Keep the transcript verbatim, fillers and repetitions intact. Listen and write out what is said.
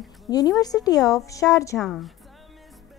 University of Sharjah.